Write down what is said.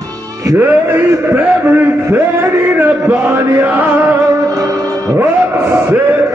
Keep everything in a barnyard. Upset.